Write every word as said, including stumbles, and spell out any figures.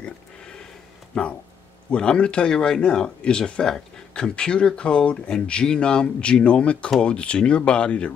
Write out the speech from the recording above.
Now, what I'm going to tell you right now is a fact. Computer code and genome, genomic code that's in your body that